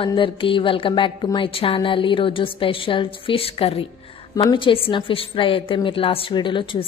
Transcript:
అందరికీ welcome back to my channel. ఈరోజు special fish curry. Mummy చేసిన ఫిష్ fry అయితే మీరు లాస్ట్ వీడియోలో చూసారు.